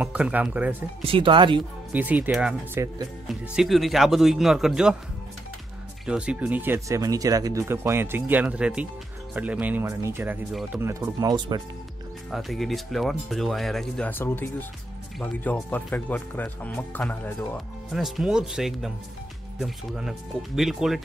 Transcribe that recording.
મક્ખન કામ કરે છે. પીસી તો આ રહ્યું, પીસી તે આ છે. સીપીયુ નીચે, આ બધું ઇગ્નોર કરજો. જો સીપીયુ નીચે જ છે, મેં નીચે રાખી દીધું કે કોઈ અહીંયા જગ્યા નથી રહેતી, એટલે મેં એની માટે નીચે રાખી દીધું. તમને થોડુંક માઉસ પર આ થઈ ગઈ ડિસ્પ્લે ઓન. જો અહીંયા રાખી દો, આ શરૂ થઈ ગયું છે. બાકી જો પરફેક્ટ વર્ક કરે છે, આમ મક્ખન હાલે જો, અને સ્મૂથ છે એકદમ એકદમ સ્મૂથ અને બિલ્ડ ક્વોલિટી.